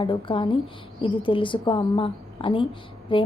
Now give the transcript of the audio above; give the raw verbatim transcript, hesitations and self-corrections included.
కానీ ఇది తెలుసుకో అమ్మా అని. ప్రేమ.